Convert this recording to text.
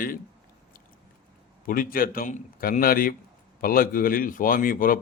புடிச்சட்டம், கண்ணாடி பல்லக்குகளில் சுவாமி.